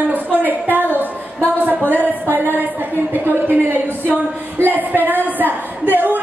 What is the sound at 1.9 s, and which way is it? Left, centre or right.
Speech, right.